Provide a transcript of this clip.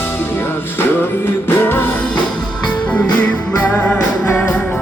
Якщо підеш від мене.